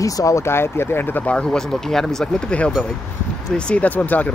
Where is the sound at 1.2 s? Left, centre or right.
Left.